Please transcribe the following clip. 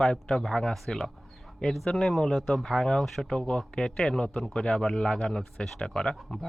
পাইপটা ভাঙা ছিল, এর জন্যই মূলত ভাঙা অংশটুকু কেটে নতুন করে আবার লাগানোর চেষ্টা করা।